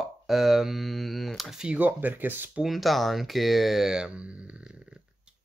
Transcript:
Figo perché spunta anche.